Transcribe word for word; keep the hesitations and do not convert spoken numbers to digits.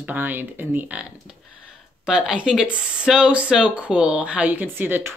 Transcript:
Bind in the end. But I think it's so, so cool how you can see the